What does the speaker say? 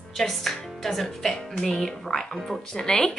Just doesn't fit me right, unfortunately.